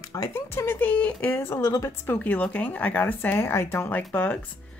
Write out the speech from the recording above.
I think Timothy is a little bit spooky looking. I gotta say, I don't like bugs.